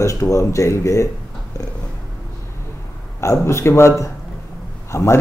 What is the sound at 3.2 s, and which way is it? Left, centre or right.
Speech, left.